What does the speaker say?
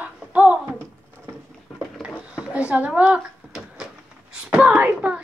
Boom! I saw the rock. Spy.